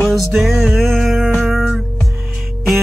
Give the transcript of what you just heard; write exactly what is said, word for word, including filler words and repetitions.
Was there.